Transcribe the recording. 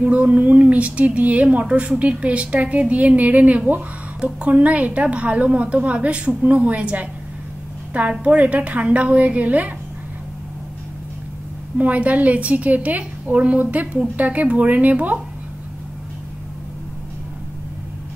গুঁড়ো, নুন, মিষ্টি দিয়ে মটরশুঁটির পেস্টটাকে দিয়ে নেড়ে নেব ততক্ষণ না এটা ভালো মতোভাবে শুকনো হয়ে যায়। তারপর এটা ঠান্ডা হয়ে গেলে ময়দার লেচি কেটে ওর মধ্যে পুরটাকে ভরে নেব।